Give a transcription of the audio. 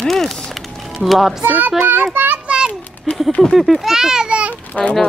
This? Lobster flavor? I know.